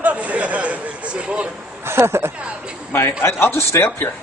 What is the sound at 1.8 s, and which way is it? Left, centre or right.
Speech, right.